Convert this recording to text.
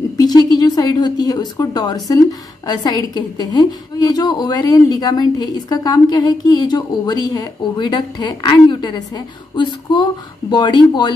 पीछे की जो साइड होती है उसको डॉर्सल साइड कहते हैं। तो ये जो ओवेरियन लिगामेंट है इसका काम क्या है कि ये जो ओवरी है, ओविडक्ट है एंड यूटेरस है उसको बॉडी वॉल